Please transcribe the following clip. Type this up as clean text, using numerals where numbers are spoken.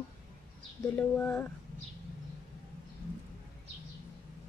Dalawa.